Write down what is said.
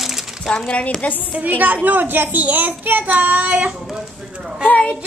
So I'm gonna need this. If you guys know Jesse is Jesse. Hey.